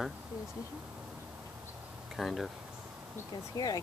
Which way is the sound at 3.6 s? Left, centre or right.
Left.